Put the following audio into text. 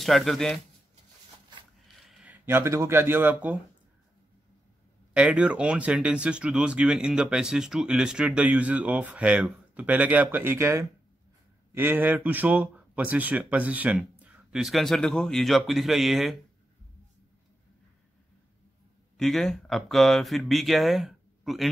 Start करते हैं। यहाँ पे देखो क्या दिया हुआ है आपको, add your own sentences to those given in the passage to illustrate the uses of have. तो पहला क्या है आपका, ए क्या है, ए है to show possession. तो इसका आंसर देखो ये जो आपको दिख रहा है ये है, ठीक है आपका। फिर बी क्या है, टू।